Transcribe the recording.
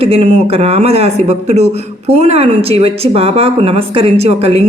దినము ఒక రామదాసి భక్తుడు పూనా నుంచి వచ్చి బాబాకు నమస్కరించి ఒక